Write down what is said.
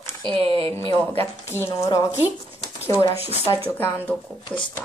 E il mio gattino Rocky, che ora ci sta giocando con questa.